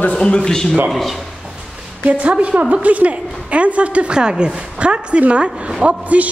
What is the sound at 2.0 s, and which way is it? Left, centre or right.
A woman's voice, right.